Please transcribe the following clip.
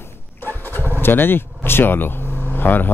चलें जी, चलो हर।